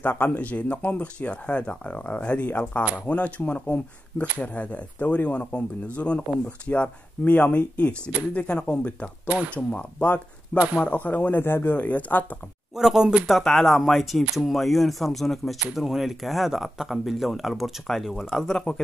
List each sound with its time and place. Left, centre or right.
0.0 s speech: left
11.7 s speech: left
12.7 s speech: centre
13.3 s speech: centre